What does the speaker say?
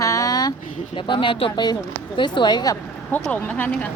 เดี๋ยวป้าแมวจบไปสวยๆกับฮกหลงนะคะนี่ค่ะ